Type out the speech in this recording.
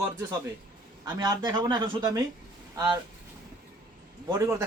Gorgeous হবে। আমি আর দেখাবো না এখন, শুধু আমি আর বডি।